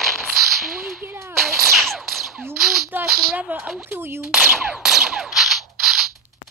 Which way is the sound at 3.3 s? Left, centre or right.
Right.